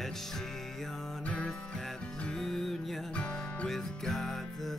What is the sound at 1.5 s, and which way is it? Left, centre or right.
Music, centre.